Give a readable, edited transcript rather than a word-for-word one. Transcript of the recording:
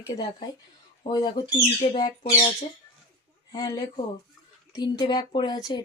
দেখাই, ওই দেখো তিনটে ব্যাগ পড়ে আছে। হ্যাঁ লেখো, তিনটে ব্যাগ পড়ে আছে।